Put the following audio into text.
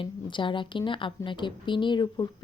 যারা কিনা আপনাকে পিনের উপর।